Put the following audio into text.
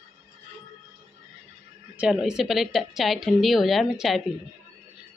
चलो इससे पहले चाय ठंडी हो जाए, मैं चाय पी लूँ।